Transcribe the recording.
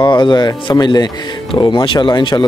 है, समझ लें। तो माशाअल्लाह इंशाअल्लाह।